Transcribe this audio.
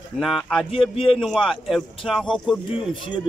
Na adeɛ biara nni hɔ a ɛtena hɔ kɔdu mfie.